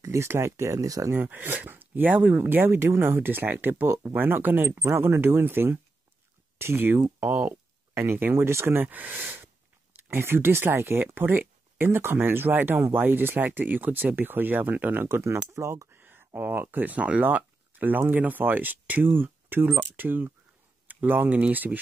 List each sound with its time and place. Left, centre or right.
0.0 s speech: right
1.1 s speech: right
8.8 s speech: centre; by 15.9 s right
15.9 s a sound: right
16.3 s speech: right